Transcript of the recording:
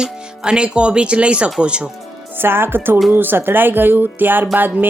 અને કોબીજ લઈ શકો છો. શાક થોડું સતળાઈ ગયું ત્યારબાદ મેં